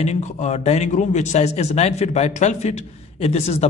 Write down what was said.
Dining room, which size is 9 feet by 12 feet. And this is the